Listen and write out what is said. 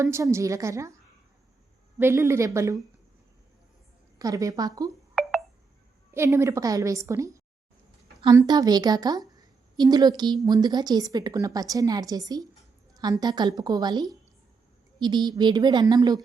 కొంచెం జీలకర్ర, వెల్లుల్లి రెబ్బలు, కరివేపాకు, ఎండుమిరపకాయలు వేసుకొని అంతా వేగాక ఇందులోకి ముందుగా చేసి పెట్టుకున్న పచ్చడిని యాడ్ చేసి అంతా కలుపుకోవాలి. ఇది వేడివేడి అన్నంలో.